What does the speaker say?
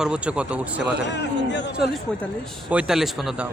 সর্বোচ্চ কত উঠছে বাজারে? 40-45। 45 পর্যন্ত দাম।